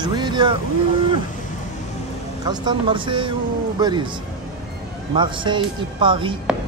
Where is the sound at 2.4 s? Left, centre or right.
Centre.